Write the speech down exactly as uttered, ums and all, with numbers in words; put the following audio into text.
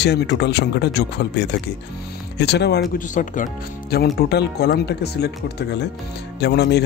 আমি টোটাল সংখ্যাটা যোগফল পেয়ে থাকি। এছাড়াও আরও কিছু শর্টকাট, যেমন টোটাল কলামটাকে সিলেক্ট করতে গেলে, যেমন আমি।